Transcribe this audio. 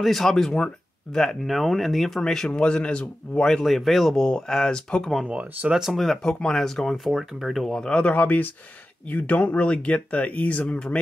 These hobbies weren't that known, and the information wasn't as widely available as Pokemon was. So that's something that Pokemon has going for it compared to a lot of other hobbies. You don't really get the ease of information.